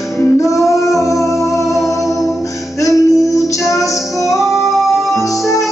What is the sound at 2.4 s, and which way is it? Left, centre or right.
Music, left.